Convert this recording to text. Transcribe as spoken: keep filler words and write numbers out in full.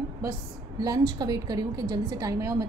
बस लंच का वेट कर रही हूँ कि जल्दी से टाइम आया और मैं।